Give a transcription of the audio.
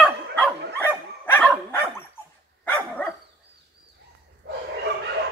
(no speech)